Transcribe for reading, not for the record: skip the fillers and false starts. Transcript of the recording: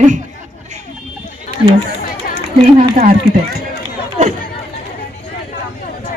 Yes, Sneha the architect.